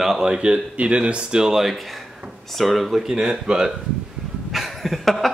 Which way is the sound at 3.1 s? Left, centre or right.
Centre.